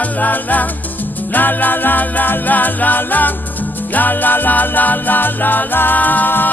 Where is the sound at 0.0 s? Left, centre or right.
Left.